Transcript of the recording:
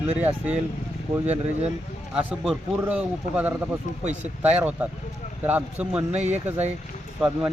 Slurry असेल, को generation असं भरपूर उपपदार्थापासून पैसे तयार होतात. तर आमचं म्हणणं एकच आहे, स्वाभिमानी.